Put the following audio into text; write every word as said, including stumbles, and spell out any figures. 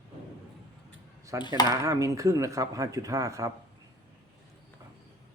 สันจะหนา ห้า มิลครึ่งนะครับ ห้าจุดห้า ครับ